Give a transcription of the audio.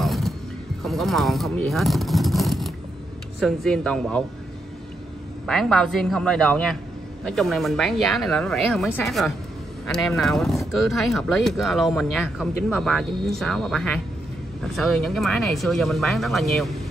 Không có mòn, không gì hết. Sơn zin toàn bộ. Bán bao zin không lấy đồ nha. Nói chung này mình bán giá này là nó rẻ hơn máy sát rồi. Anh em nào cứ thấy hợp lý thì cứ alo mình nha, 0933 996 332. Thật sự thì những cái máy này xưa giờ mình bán rất là nhiều.